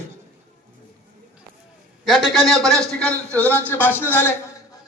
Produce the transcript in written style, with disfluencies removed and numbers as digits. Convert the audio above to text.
या ठिकाणी बऱ्याच ठिकाणी जणांचे भाषण झाले.